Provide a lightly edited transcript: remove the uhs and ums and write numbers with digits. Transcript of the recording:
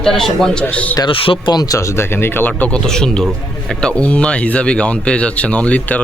1350। 1350। দেখেন এই কালারটা কত সুন্দর, একটা উন্না হিজাবি গাউন পেয়ে যাচ্ছেন অনলি।